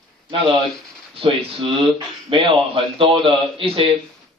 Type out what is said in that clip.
那个水池，没有很多的一些。